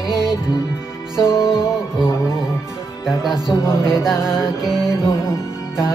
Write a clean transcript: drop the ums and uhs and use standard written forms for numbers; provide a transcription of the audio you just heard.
る。そう、ただそれだけの。